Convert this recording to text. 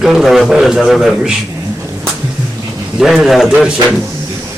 Kırlara bayırlara vermiş. Leyla derken.